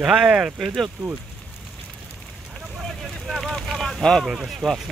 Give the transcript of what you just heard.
Já era, perdeu tudo. Ó, branca, a situação.